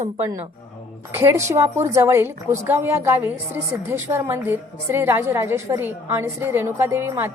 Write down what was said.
संपन्न. खेड शिवापूर जवळील कुसगाव या गावी श्री सिद्धेश्वर मंदिर, श्री राजराजेश्वरी आणि श्री रेणुकादेवी माता.